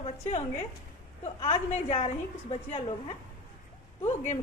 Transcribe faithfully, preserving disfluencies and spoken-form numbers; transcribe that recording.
अच्छे होंगे। तो आज मैं जा रही, कुछ बच्चियां लोग हैं तो गेम।